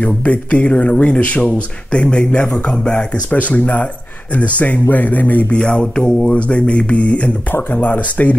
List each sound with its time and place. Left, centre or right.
0.0 s speech: left
5.6 s speech: centre